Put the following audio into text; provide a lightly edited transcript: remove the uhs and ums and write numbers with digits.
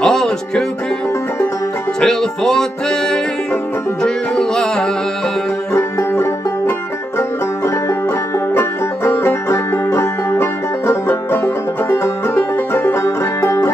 All is cuckoo till the fourth day of July.